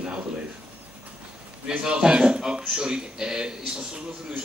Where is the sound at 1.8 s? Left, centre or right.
Centre.